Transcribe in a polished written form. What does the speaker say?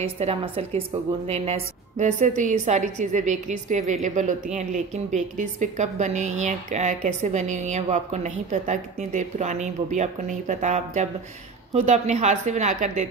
इस तरह मसल के इसको गूंद लेना है। वैसे तो ये सारी चीज़ें बेकरीज़ पे अवेलेबल होती हैं, लेकिन बेकरीज़ पे कब बनी हुई हैं, कैसे बनी हुई हैं वो आपको नहीं पता, कितनी देर पुरानी वो भी आपको नहीं पता। आप जब खुद अपने हाथ से बना कर देते।